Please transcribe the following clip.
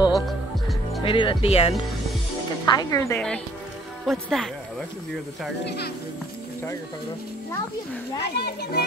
Made it at the end. Like a tiger there. What's that? Yeah, Alexis, you're the tiger. You're the tiger, Papa. That'll be a dragon.